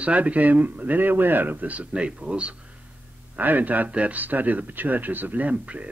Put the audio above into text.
I became very aware of this at Naples. I went out there to study the pituitaries of lamprey,